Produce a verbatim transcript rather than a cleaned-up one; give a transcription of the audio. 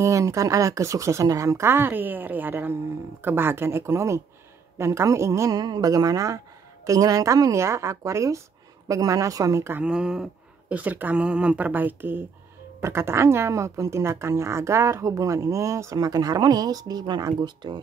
Inginkan ada kesuksesan dalam karir, ya, dalam kebahagiaan ekonomi. Dan kamu ingin bagaimana keinginan kamu nih ya, Aquarius, bagaimana suami kamu, istri kamu memperbaiki perkataannya maupun tindakannya agar hubungan ini semakin harmonis di bulan Agustus.